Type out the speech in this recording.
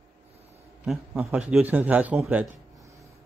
Né? Uma faixa de R$ 800 com frete.